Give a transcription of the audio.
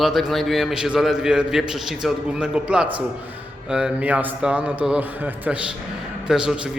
Dodatek znajdujemy się zaledwie dwie przecznice od głównego placu miasta, no to też oczywiście.